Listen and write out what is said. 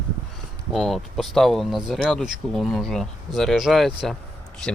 От, поставили на зарядочку, воно вже заряджається. Всім.